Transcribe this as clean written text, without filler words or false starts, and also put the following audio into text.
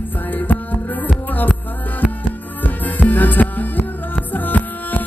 ใส่บาตรร่วมพา นาชาตินิราสา